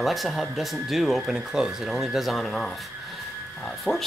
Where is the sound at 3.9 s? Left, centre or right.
Centre.